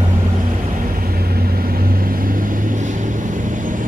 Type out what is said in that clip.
(no speech)